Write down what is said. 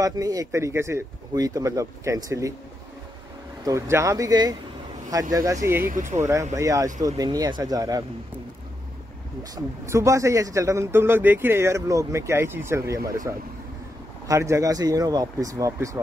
बात नहीं, एक तरीके से हुई तो मतलब कैंसिल ही। तो जहाँ भी गए हर जगह से यही कुछ हो रहा है भाई। आज तो दिन ही ऐसा जा रहा है, सुबह से ही ऐसे चल रहा है। तुम लोग देख ही रहे हो यार ब्लॉग में क्या ही चीज़ चल रही है हमारे साथ। हर जगह से वापस वापस।